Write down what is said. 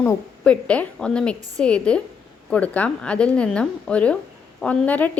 ഉപ്പിട്ട് ഒന്ന് മിക്സ് ചെയ്ത് കൊടുക്കാം. അതിൽ നിന്നും ഒരു 1.5.